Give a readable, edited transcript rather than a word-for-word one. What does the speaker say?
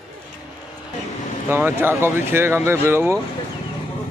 তো আমরা চা কফি খেয়ে এখান থেকে বেরোবো।